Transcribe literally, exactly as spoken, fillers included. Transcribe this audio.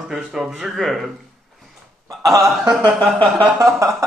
Сказать, что обжигает.